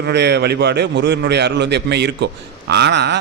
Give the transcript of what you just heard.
வழிபாடு, முருகனுடைய அருள் வந்து எப்பவுமே இருக்கும். ஆனால்